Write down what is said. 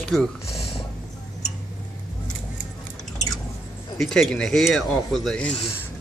Screw. He taking the head off of the engine.